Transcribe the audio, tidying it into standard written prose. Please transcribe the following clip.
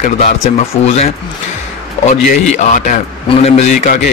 किरदार से महफूज हैं और यही आर्ट है। उन्होंने मज़ीद कहा कि।